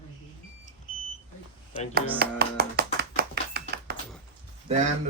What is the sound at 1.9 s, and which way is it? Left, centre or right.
Music, right.